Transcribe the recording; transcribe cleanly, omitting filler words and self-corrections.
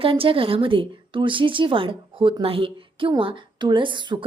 अनेकांच्या घरामध्ये तुळशीची वाढ होत नाही किंवा तुळस सुकत.